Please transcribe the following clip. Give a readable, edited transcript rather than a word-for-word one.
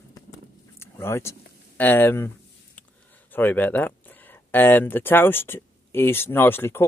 Right. Sorry about that. The toast is nicely cooked.